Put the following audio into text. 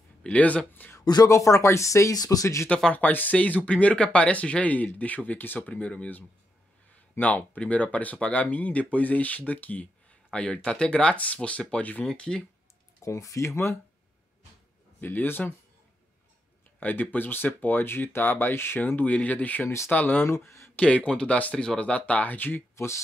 Beleza? O jogo é o Far Cry 6, você digita Far Cry 6 e o primeiro que aparece já é ele. Deixa eu ver aqui se é o primeiro mesmo. Não, primeiro aparece o Pagamin, depois é este daqui. Aí, ó, ele tá até grátis, você pode vir aqui, confirma, beleza? Aí depois você pode estar baixando ele, já deixando instalando, que aí quando dá as 3 horas da tarde, você